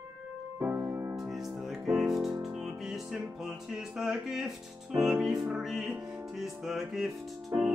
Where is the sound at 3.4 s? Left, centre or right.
Centre.